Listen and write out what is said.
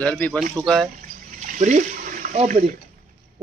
घर भी बन चुका है। परी ओ परी।